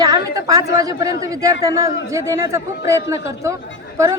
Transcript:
आम्ही तर 5 वाजेपर्यंत विद्यार्थ्यांना जे देण्याचा खूप प्रयत्न करतो, परंतु.